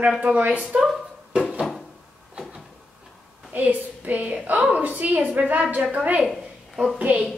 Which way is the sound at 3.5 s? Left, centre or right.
Right.